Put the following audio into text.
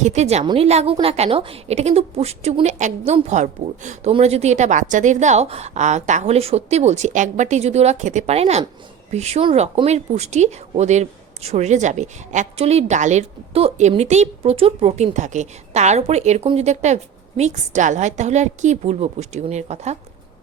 খেতে যেমনই লাগুক না কেন, এটা কিন্তু পুষ্টিগুণে একদম ভরপুর। তোমরা যদি এটা বাচ্চাদের দাও, তাহলে সত্যি বলছি, এক বাটি যদি ওরা খেতে পারে না, ভীষণ রকমের পুষ্টি ওদের শরীরে যাবে। অ্যাকচুয়ালি ডালের তো এমনিতেই প্রচুর প্রোটিন থাকে, তার উপরে এরকম যদি একটা মিক্সড ডাল হয় তাহলে আর কি বলবো পুষ্টিগুণের কথা।